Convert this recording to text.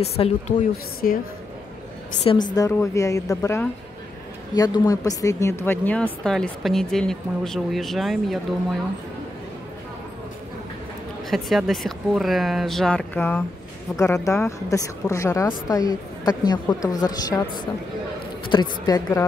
Салютую всех. Всем здоровья и добра. Я думаю, последние 2 дня остались. В понедельник мы уже уезжаем, я думаю. Хотя до сих пор жарко в городах, до сих пор жара стоит. Так неохота возвращаться в 35 градусов.